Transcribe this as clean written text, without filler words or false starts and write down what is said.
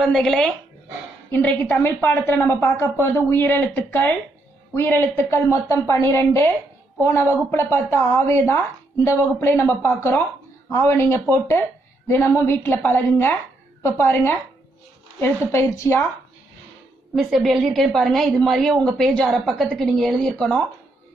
குழந்தைகளே, இன்றைக்கு தமிழ் பாடத்தில் நம்ம பார்க்க போகிறது உயிரெழுத்துக்கள். உயிரெழுத்துக்கள் மொத்தம் 12. போன வகுப்பில் பார்த்த ஆவே தான் இந்த வகுப்புலேயும் நம்ம பார்க்குறோம். ஆவை நீங்கள் போட்டு தினமும் வீட்டில் பழகுங்க. இப்போ பாருங்கள், எழுத்து பயிற்சியாக மிஸ் எப்படி எழுதியிருக்கேன்னு பாருங்கள். இது மாதிரியே உங்கள் பேஜ் அரை பக்கத்துக்கு நீங்கள் எழுதியிருக்கணும்.